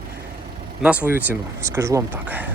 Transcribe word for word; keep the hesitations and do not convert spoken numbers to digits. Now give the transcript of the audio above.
На свою ціну, скажу вам так.